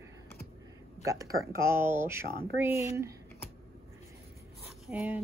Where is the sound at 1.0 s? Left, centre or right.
Centre.